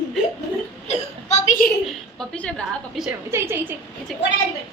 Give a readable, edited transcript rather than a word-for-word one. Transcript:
పప్పి. పప్పి shape రా, పప్పి shape. ఇచ్చే ఇచ్చే ఇచ్చే ఇచ్చే.